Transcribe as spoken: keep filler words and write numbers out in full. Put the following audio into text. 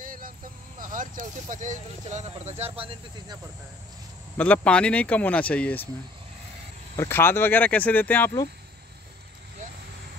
Lump sum हर चौथे पाँचवें चलाना पड़ता है, चार पाँच दिन पे सींचना पड़ता है। मतलब पानी नहीं कम होना चाहिए इसमें। और खाद वगैरह कैसे देते हैं आप लोग? क्या?